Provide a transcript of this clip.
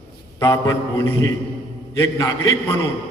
तर आपण कोणीही एक नागरिक म्हणून.